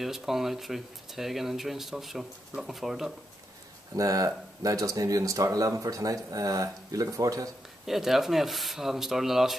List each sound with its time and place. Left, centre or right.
0.0 s speech: centre
3.9 s speech: right
7.8 s speech: centre